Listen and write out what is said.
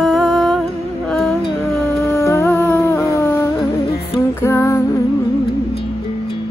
Kan.